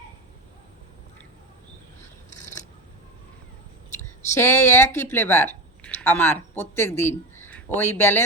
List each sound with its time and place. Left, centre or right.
2.4 s scissors: left
4.3 s speech: centre